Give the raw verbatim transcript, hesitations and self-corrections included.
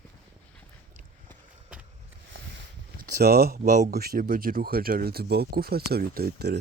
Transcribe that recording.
Co? Małgoś nie będzie ruchać żadnych dzwonków? A co mnie to interesuje?